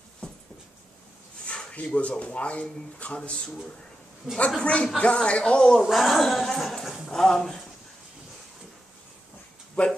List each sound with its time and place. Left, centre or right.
0.2 s dog: centre
1.4 s a sound: left
2.0 s speech: left
4.6 s speech: centre
5.8 s a woman's voice: centre
9.8 s speech: left